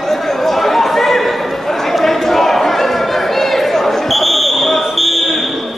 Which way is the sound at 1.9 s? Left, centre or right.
Centre.